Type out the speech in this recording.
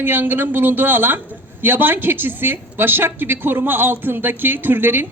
Yangının bulunduğu alan yaban keçisi, vaşak gibi koruma altındaki türlerin.